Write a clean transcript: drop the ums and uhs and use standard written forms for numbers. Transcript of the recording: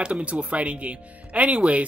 Them into a fighting game. Anyways.